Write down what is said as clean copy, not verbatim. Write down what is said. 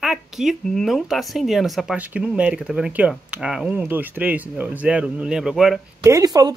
Aqui não tá acendendo, essa parte aqui numérica, tá vendo aqui, ó? Ah, 1, 2, 3, 0, não lembro agora. Ele falou.